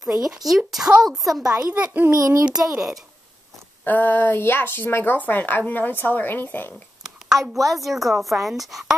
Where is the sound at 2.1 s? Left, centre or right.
Right.